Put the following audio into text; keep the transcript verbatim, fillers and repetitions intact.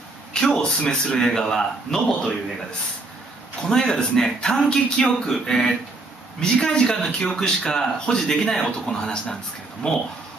今日おすすめする映画は「ノボ」という映画です。この映画ですね、短期記憶、えー、短い時間の記憶しか保持できない男の話なんですけれども。